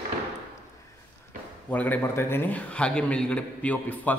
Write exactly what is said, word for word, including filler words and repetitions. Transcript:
ಒಳಗಡೆ ಬರ್ತಾ ಇದ್ದೀನಿ. ಹಾಗೆ ಮೇಲ್ಗಡೆ P O P fall.